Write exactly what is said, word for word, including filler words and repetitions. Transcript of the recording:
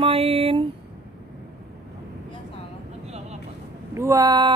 Main. Dua.